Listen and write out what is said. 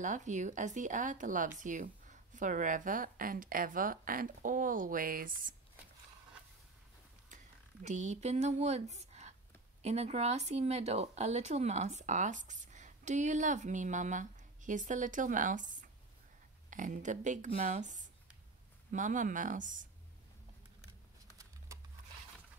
Love you as the earth loves you, forever and ever and always. Deep in the woods, in a grassy meadow, a little mouse asks, "Do you love me, Mama?" Here's the little mouse and the big mouse, Mama Mouse.